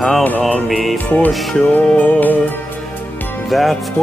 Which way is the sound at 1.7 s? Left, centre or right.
Left.